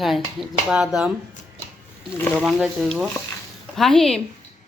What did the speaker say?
খাই। এই যে বাদাম, এগুলো ভাঙ্গাইতে হইব। ফাহিম।